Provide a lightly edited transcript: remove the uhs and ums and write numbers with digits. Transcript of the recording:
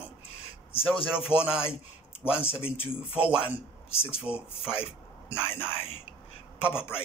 0049 172 4164599. Papa Bright.